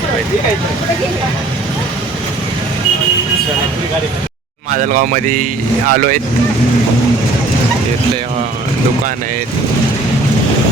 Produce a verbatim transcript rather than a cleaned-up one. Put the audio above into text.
चला, माजलगावमध्ये आलो आहेत. इथले अं, दुकान आहेत.